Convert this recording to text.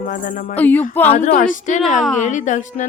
ಸಮಾಧಾನ ಮಾಡಿ. ಅಯ್ಯಪ್ಪ. ಆದ್ರೂ ಅಷ್ಟೇ, ಹಂಗೆ ಹೇಳಿದ ತಕ್ಷಣ.